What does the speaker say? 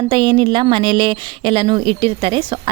ಅಂತ ಏನಿಲ್ಲ, ಮನೇಲೇ ಎಲ್ಲನೂ ಇಟ್ಟಿರ್ತಾರೆ. ಸೊ.